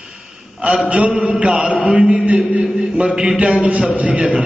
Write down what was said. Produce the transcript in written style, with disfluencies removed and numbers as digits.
ارجن گھر کوئی نہیں تے مارکیٹاں توں سبزی گھن۔